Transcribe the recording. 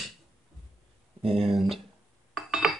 And